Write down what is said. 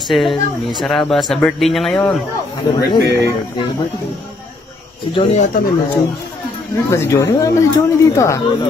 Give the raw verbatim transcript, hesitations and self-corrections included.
Miss Sarabas, na birthday niya ngayon. Birthday. Birthday. Si Johnny yata may message. Ano ba si Johnny? Wala naman si Johnny dito ah.